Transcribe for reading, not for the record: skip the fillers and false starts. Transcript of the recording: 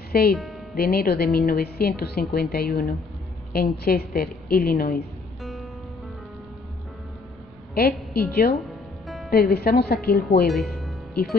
6 de enero de 1951 en Chester, Illinois. Ed y yo regresamos aquí el jueves y